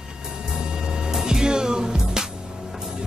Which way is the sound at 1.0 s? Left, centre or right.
Right.